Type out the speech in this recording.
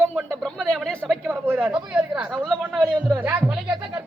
கொண்ட பிரம்மதேவனே சபைக்கு வர போகிறார். சபைக்கு வருகிறார். நான் உள்ள போனா வெளியே வந்துருவாரு. ஏன் கொலை கேஸா?